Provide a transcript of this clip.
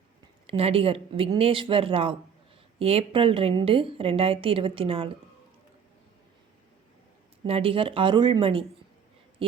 நடிகர் விக்னேஸ்வர் ராவ், ஏப்ரல் 2, 2024. நடிகர் அருள்மணி.